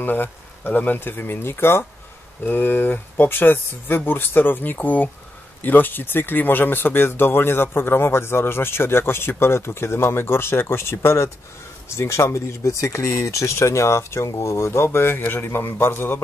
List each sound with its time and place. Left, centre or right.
0.0 s speech: left